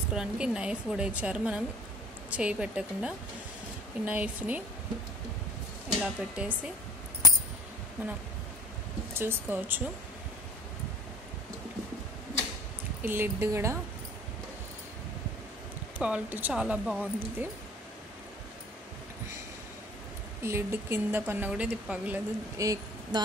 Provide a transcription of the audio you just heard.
చేసుకోవడానికి నైఫ్ కూడా ఇచ్చారు. మనం చేయి పెట్టకుండా ఈ నైఫ్ని ఇలా పెట్టేసి మనం చూసుకోవచ్చు. ఈ లిడ్ కూడా క్వాలిటీ చాలా బాగుంది. ఇది లిడ్ కింద పన్న కూడా ఇది పగలదు. ఏ.